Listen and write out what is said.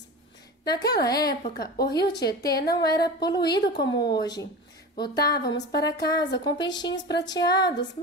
Naquela época, o rio Tietê não era poluído como hoje. Voltávamos para casa com peixinhos prateados.